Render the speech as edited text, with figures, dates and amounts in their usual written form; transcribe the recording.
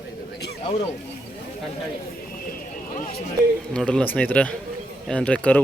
ನೋಡಲ್ಲ ಸ್ನೇಹಿತರೆ, ಏನಂದರೆ ಕರು.